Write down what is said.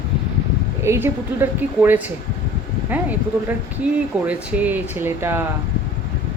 এই যে পুতুলটার কি করেছে, হ্যাঁ, এই পুতুলটার কি করেছে ছেলেটা।